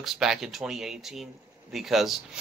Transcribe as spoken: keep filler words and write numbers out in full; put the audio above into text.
Back in twenty eighteen because